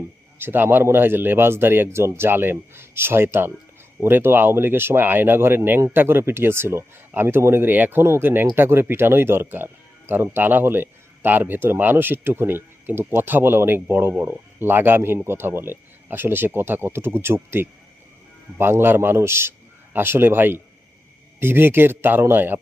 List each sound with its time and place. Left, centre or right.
0.3 s a man's voice: right